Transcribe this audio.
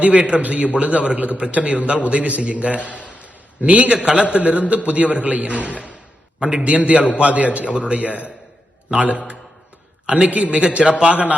பதிவேற்றம் செய்யும் பொழுது அவர்களுக்கு பிரச்சனை இருந்தால் உதவி செய்யுங்க. நீங்க களத்திலிருந்து புதியவர்களை இணையுங்க. பண்டிட் தீன்தயாள் உபாத்யாயி அவருடைய நாள் இருக்கு. அன்னைக்கு மிகச் சிறப்பாக.